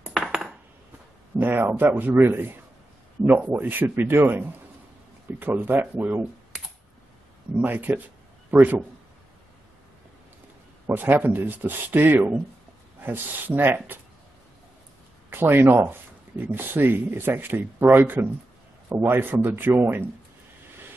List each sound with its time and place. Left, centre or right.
0.0 s cutlery: centre
1.4 s speech: right
7.5 s speech: right
10.9 s speech: right
15.2 s speech: right